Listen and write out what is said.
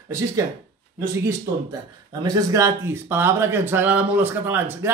Així és que no siguis tonta. A més és gratis, palabra que ens agrada molt als catalans.